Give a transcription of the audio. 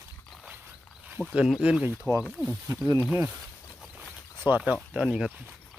บ่เกินมื้ออื่นก็สิถอก มื้ออื่นมื้อฮือสอดแล้ว แต่อันนี้ก็